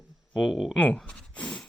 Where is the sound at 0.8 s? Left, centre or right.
Centre.